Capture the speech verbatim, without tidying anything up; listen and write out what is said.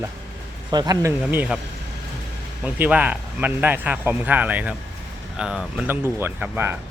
ล่ะ ซอยพันหนึ่งก็มีครับ บางที่ว่ามันได้ค่าคอมค่าอะไรครับ เอ่อมันต้องดูก่อนครับว่า